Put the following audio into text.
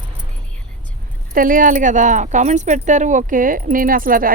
తెలియాలి కదా. కామెంట్స్ పెడతారు, ఓకే. నేను అసలు.